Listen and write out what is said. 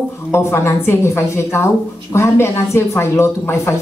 ʻofa Nancy ki he faifekau, ko e hā e meʻa Nancy, fai lotu maʻa e faifekau.